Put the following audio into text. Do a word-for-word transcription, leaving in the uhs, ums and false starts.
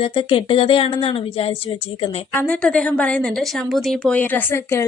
ഇതൊക്കെ കെട്ടുകഥയാണെന്നാണ് വിചാരിച്ചു വെച്ചേക്കുന്നത്. എന്നിട്ട് അദ്ദേഹം പറയുന്നുണ്ട്, ശംഭു നീ പോയി ഡ്രസ്സൊക്കെ.